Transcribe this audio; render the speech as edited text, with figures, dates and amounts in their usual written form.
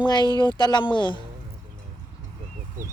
เมื่อยอยู่แต่ละมื้อ